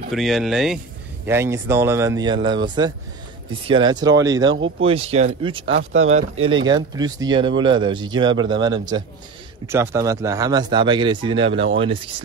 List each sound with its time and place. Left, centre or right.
0.1 s speech: centre
5.7 s speech: right
6.6 s speech: centre